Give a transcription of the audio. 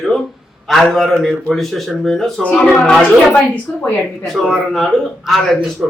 ఆదివారం నేను police station పోయినా, సోమవారం నాడు ఈ అబ్బాయిని తీసుకుని పోయాడు మీ పెద్దోడు. సోమవారం నాడు వాళ్ళ తీసుకొని.